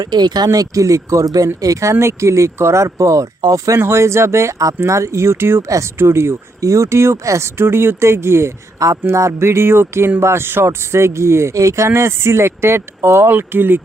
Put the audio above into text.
এখানে ক্লিক করবেন। এখানে ক্লিক করার পর ওপেন হয়ে যাবে আপনার ইউটিউব স্টুডিও। ইউটিউব স্টুডিওতে গিয়ে আপনার ভিডিও কিংবা শর্টসে গিয়ে এখানে selected all click.